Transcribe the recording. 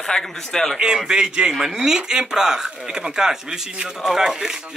Ga ik hem bestellen gewoon. In Beijing, maar niet in Praag. Ik heb een kaartje. Wil je zien dat dat een kaartje is?